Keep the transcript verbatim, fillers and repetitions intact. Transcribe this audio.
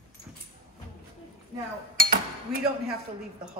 Now, we don't have to leave the hall.